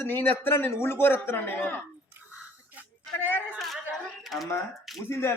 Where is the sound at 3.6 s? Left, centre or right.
Centre.